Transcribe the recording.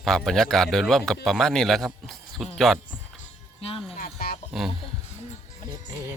ภาพบรรยากาศโดยรวมกับประมาณนี้แหละครับ สุดยอด งามเลย หน้าตา อืม เห็น